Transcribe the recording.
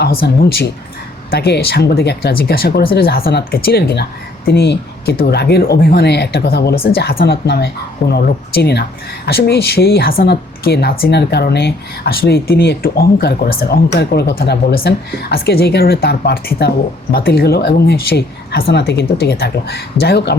আহসান মুন্সি, তাকে সাংবাদিক একটা জিজ্ঞাসা করেছিল যে হাসানাতকে চিনেন কিনা। তিনি কিন্তু রাগের অভিমানে একটা কথা বলেছেন যে হাসানাত নামে কোনো লোক চিনি না। আসলে সেই হাসানাতকে না চেনার কারণে আসলে তিনি একটু অহংকার করেছেন, অহংকার করে কথাটা বলেছেন। আজকে যেই কারণে তার প্রার্থিতাও বাতিল গেল এবং সেই হাসানাতে কিন্তু টিকে থাকলো। যাই হোক।